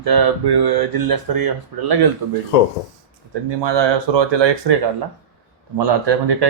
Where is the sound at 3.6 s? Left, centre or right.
Right.